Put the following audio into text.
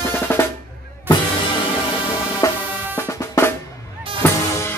(no speech)